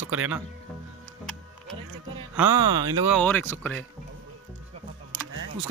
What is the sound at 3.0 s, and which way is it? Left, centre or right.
Speech, centre.